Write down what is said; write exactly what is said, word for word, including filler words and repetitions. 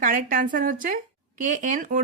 Correct answer হচ্ছে K N O.